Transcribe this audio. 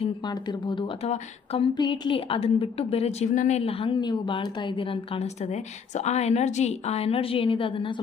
Think ಮಾಡ್ತಿರ್ಬೋದು, ಅಥವಾ completely ಅದನ್ನು ಬಿಟ್ಟು ಬೇರೆ ಜೀವನನೇ ಇಲ್ಲ ಹಂಗೆ ನೀವು ಬಾಳ್ತಾ ಇದ್ದೀರಾ ಅಂತ ಕಾಣಿಸ್ತದೆ. ಸೊ ಆ ಎನರ್ಜಿ ಏನಿದೆ ಅದನ್ನು.